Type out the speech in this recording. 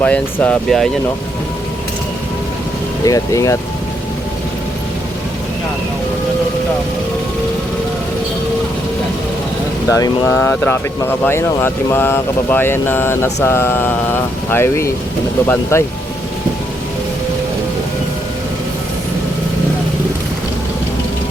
Kababayan sa biyahe niya, no? Ingat, ingat. Ang daming mga traffic, mga kabayan, no? Ang ating mga kababayan na nasa highway, nagbabantay. Ayun po.